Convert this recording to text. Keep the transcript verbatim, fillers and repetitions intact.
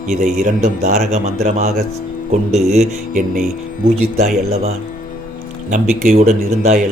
இதை இரண்டும் தாரக மந்திரமாக கொண்டு என்னை பூஜித்தாய் அல்லவா? நம்பிக்கையுடன் இருந்தாய்.